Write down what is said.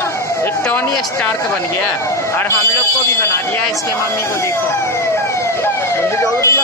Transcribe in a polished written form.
ये Tony Stark बन गया और हम लोग को भी बना दिया। इसके मम्मी को देखो।